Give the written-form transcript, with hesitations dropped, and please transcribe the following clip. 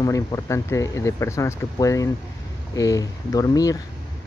Número importante de personas que pueden dormir.